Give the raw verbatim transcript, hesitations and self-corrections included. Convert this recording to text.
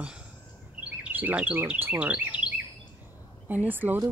She liked a little tart. And it's loaded.